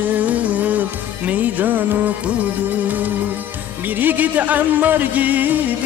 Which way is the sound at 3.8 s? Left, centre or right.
Right.